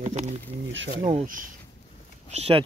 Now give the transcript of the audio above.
В этом не шарю. Ну, 60.